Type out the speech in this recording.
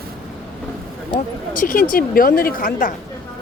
치킨집 며느리 간다.